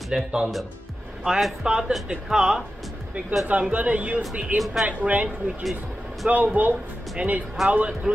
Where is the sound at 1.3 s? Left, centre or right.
Centre.